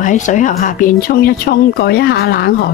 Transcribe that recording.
喺水喉下邊沖一沖，過一下冷河。